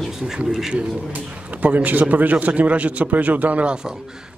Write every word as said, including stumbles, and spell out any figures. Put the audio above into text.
Musimy dojść do siebie. Powiem ci, co powiedział w takim razie, co powiedział Dan Rafael.